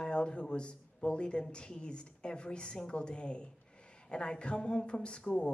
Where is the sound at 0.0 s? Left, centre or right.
Left.